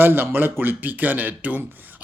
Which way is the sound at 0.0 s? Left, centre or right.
Right.